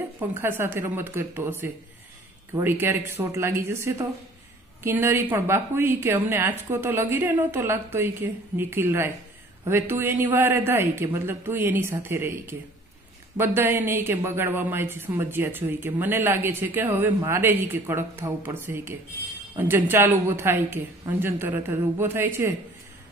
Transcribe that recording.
પંખા સાથે રમત કરતો હશે, વળી ક્યારેક શોટ લાગી જશે તો. કિન્નરી, પણ બાપુ ઈ કે અમને આંચકો તો લગી રે નહોતો લાગતો ઈ કે. નિખિલ રાય, હવે તું એની વારે થાય કે, મતલબ તું એની સાથે રહી કે. બધા એને કે બગાડવામાં જ સમજ્યા છો કે. મને લાગે છે કે હવે મારે જ કે કડક થવું પડશે કે. અંજન, ચાલ ઊભો થાય કે. અંજન તરત જ ઊભો થાય છે.